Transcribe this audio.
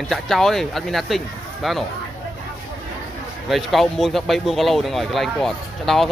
ចាក់ចោលទេអត់មានណាទិញបាទនោះត្រីឆ្កោមួយទៅ3 4គីឡូហ្នឹងហើយកន្លែងគាត់ឆ្ដោ។